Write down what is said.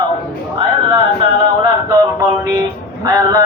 আয় আল্লাহ তাআলা, ওনার দল বল নিয়ে আয় আল্লাহ।